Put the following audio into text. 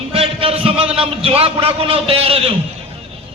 ಅಂಬೇಡ್ಕರ್ ಸಂಬಂಧ ನಮ್ಮ ಜೀವ ಕೊಡಕ್ಕೂ ನಾವು ತಯಾರದೇವು.